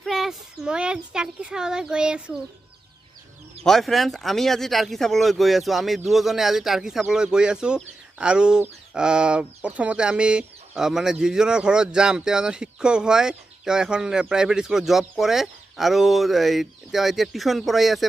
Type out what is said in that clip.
Friends, মই আজি Turkey চাবলৈ গৈ আছোঁ। হয় ফ্ৰেণ্ডছ, আমি আজি টাৰ্কি চাবলৈ গৈ আছোঁ। আমি দুয়োজনে আজি টাৰ্কি চাবলৈ গৈ আছোঁ। আৰু প্ৰথমতে আমি মানে যিজনৰ ঘৰত যাম, তেওঁ এজন শিক্ষক হয়। তেওঁ এখন প্ৰাইভেট স্কুলত জব কৰে আৰু তেওঁ এতিয়া টিউশ্যন পঢ়াই আছে।